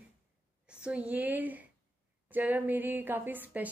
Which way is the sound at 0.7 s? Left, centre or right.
Centre.